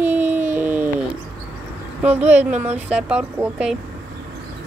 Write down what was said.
Não doeu, meu mano, está parkour, ok?